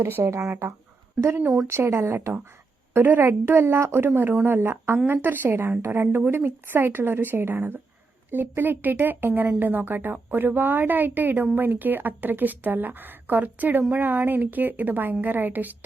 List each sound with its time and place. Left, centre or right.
0.2 s a woman's voice: right
0.4 s a woman's voice: right
1.6 s a woman's voice: right
2.9 s a woman's voice: right
3.2 s a woman's voice: right